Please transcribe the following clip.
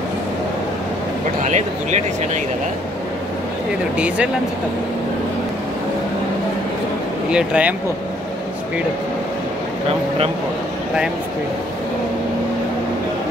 But ಹಳೇದು bullet ಚೆನ್ನಾಗಿದಲ್ಲ. ಇದು diesel ಅನ್ಸುತ್ತೆ. ಇಲ್ಲಿ Triumph speed. Trump. Triumph speed.